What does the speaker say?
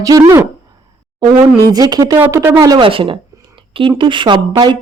জন্য ও নিজে খেতে অতটা ভালোবাসে না, কিন্তু সবাই।